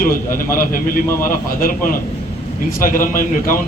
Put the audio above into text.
રોજ, અને મારા ફેમિલીમાં મારા ફાધર પણ ઇન્સ્ટાગ્રામમાં એમનું એકાઉન્ટ.